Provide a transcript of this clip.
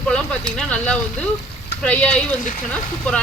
பழம் பார்த்தீங்கன்னா நல்லா வந்து ஃப்ரை ஆகி வந்துச்சுன்னா சூப்பரான.